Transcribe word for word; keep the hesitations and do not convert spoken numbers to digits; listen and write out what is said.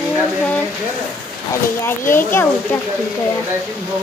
है। अरे यार ये क्या उल्टा खुल गया।